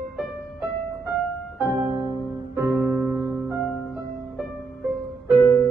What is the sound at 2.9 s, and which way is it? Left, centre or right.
Music, right.